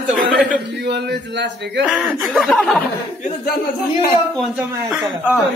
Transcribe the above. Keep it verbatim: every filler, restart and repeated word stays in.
You always Las Vegas. यो त जान्न। न्युयोर्क भन्छ माया।